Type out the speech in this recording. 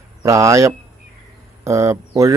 പ്രായം.